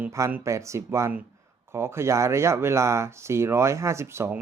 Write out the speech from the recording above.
1,080 วัน ขอขยายระยะเวลา 452